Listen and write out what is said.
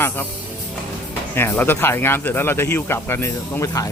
ากครับ เนี่ยเราจะถ่ายงานเสร็จแล้วเราจะหิ้วกลับกันเนี่ยต้องไปถ่าย